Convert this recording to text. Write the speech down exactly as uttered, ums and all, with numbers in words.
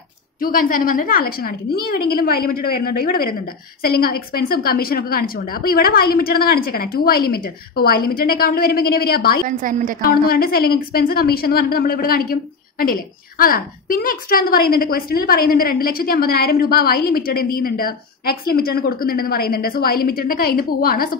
To consignment വന്നിട്ട് നാല് ലക്ഷം കാണിക്കുന്നു. ഇനി എവിടെയെങ്കിലും വൈ ലിമിറ്റഡ് വരുന്നുണ്ടോ? ഇവിടെ വരുന്നുണ്ട്. സെല്ലിംഗ് എക്സ്പെൻസും കമ്മീഷനും ഒക്കെ കാണിച്ചുകൊണ്ട്. അപ്പോൾ ഇവിടെ വൈ ലിമിറ്റഡ് എന്ന് കാണിച്ചേക്കണം, to Y limited. അപ്പോൾ വൈ ലിമിറ്റഡിന്റെ അക്കൗണ്ടിൽ വരുമ്പോൾ എങ്ങനെ വരിക? By consignment account എന്ന് പറഞ്ഞിട്ട് selling expense commission എന്ന് പറഞ്ഞിട്ട് നമ്മൾ ഇവിടെ കാണിക്കും, കണ്ടില്ലേ? അതാണ്. പിന്നെ എക്സ്ട്രാ എന്ന് പറയുന്നുണ്ട്, ക്വസ്റ്റനിൽ പറയുന്നുണ്ട് രണ്ട് ലക്ഷത്തി അമ്പതിനായിരം രൂപ വൈ ലിമിറ്റഡ് എന്ത് ചെയ്യുന്നുണ്ട്, എക്സ് ലിമിറ്റഡിന് കൊടുക്കുന്നുണ്ടെന്ന് പറയുന്നുണ്ട്. സോ വൈ ലിമിറ്റഡിന്റെ കയ്യിൽ നിന്ന് പോവാണ്. സോ.